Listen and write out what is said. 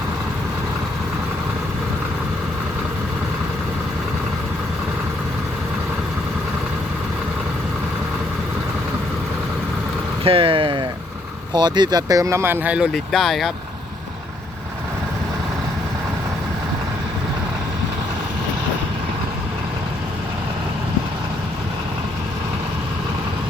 แค่ พอที่จะเติมน้ำมันไฮดรอลิกได้ครับ